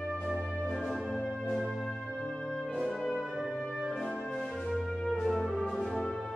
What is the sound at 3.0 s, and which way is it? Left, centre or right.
Music, centre.